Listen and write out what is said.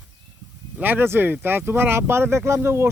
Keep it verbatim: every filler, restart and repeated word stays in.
লাগেছে। তা তোমার আব্বারে দেখলাম যে।